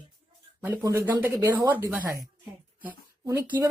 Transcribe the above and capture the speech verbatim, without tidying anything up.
মানে পুণ্ডরীক ধাম থেকে বের হওয়ার দুই মাস আগে। হ্যাঁ। হ্যাঁ। উনি কিভাবে?